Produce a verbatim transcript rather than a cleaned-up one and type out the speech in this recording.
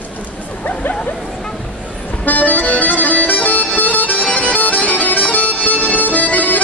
(no speech)